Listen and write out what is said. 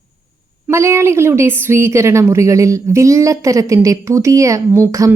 മലയാളികളുടെ സ്വീകരണ മുറികളിൽ വില്ലത്തരത്തിന്റെ പുതിയ മുഖം.